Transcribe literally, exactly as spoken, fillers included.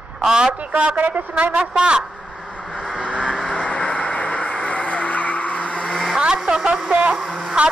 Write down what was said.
大きく遅れてしまいました。あっと、そして。